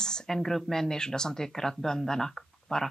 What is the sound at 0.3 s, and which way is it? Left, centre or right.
Speech, centre.